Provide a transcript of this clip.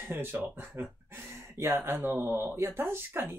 でしょ。いや、いや、確かに。